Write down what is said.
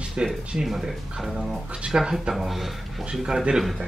してチームで体の口から入ったものがお尻から出るみたい。